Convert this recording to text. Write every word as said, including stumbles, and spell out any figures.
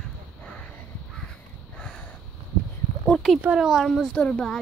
Or keeper almost bad.